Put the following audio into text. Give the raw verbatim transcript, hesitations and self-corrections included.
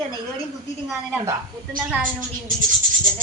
ഇതോടെയും കുത്തിയിട്ടും കാണില്ല. കണ്ടാ? കുത്തുന്ന സാധനം കൂടി ഉണ്ട്. ഇതെല്ലാം.